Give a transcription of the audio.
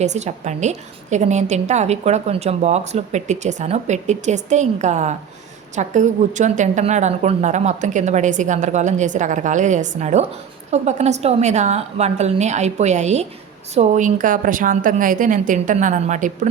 చేసి చెప్పండి. ఇక నేను తింటా, అవి కూడా కొంచెం బాక్స్లో పెట్టించేసాను. పెట్టించేస్తే ఇంకా చక్కగా కూర్చొని తింటున్నాడు అనుకుంటున్నారా, మొత్తం కింద పడేసి గందరగోళం చేసి రకరకాలుగా చేస్తున్నాడు. ఒక పక్కన స్టవ్ మీద వంటలన్నీ అయిపోయాయి. సో ఇంకా ప్రశాంతంగా అయితే నేను తింటున్నాను అనమాట. ఇప్పుడు.